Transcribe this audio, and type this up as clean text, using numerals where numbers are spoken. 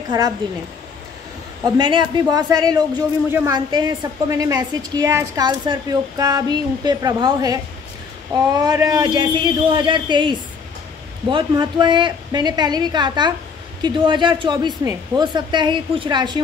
खराब दिन है। और मैंने अपनी बहुत सारे लोग जो भी मुझे मानते हैं सबको मैंने मैसेज किया है। आज काल सर्प योग का भी उन पे प्रभाव है। और जैसे कि 2023 बहुत महत्व है। मैंने पहले भी कहा था कि 2024 में हो सकता है कि कुछ राशि।